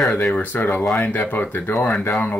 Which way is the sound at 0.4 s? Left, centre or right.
Left.